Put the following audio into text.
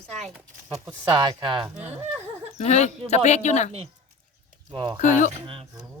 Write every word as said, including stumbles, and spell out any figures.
ใช่ มาพุทธายค่ะ เฮ้ยจะเป๊กอยู่นะ บ่ คืออยู่ โอ้